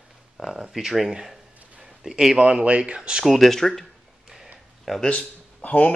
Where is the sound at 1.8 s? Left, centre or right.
Centre.